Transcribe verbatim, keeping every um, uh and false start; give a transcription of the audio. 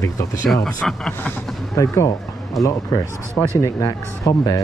Things off the shelves. They've got a lot of crisps. Spicy knickknacks, Pom-Bear.